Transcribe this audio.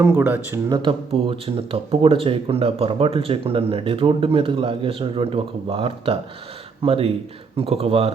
కూడా చిన్న తప్పు కూడా చేయకుండా, పొరపాట్లు చేయకుండా నడి రోడ్డు మీదకు లాగేసినటువంటి ఒక వార్త. మరి ఇంకొక వార్త.